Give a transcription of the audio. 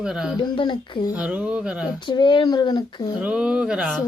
இடும்பனுக்கு அரோகரா. வெற்றிவேல் முருகனுக்கு அரோகரா.